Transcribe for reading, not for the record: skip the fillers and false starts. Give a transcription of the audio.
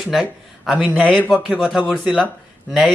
নাই, আমি ন্যায়ের পক্ষে কথা বলছিলাম, ন্যায়।